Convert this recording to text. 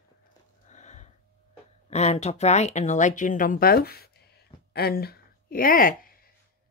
And top right, and the legend on both. And yeah.